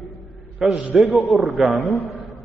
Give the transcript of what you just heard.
Każdego organu.